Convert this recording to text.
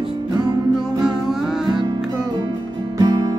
Don't know how I'd cope.